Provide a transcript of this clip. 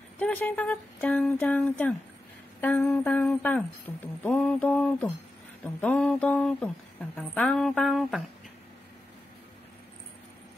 Coba saya tangkap. Cang cang cang. Tang tang tang. Tung tung tung tung tung. Tung tung tung tung. Tang tang tang tang tang.